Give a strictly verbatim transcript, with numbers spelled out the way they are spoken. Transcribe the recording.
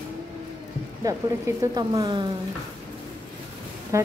Nggak boleh gitu, Thomas.